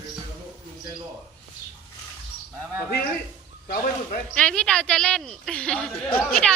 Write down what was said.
มามา พี่เอาไปสุดไหม ไหนพี่ดาวจะเล่น พี่ดาว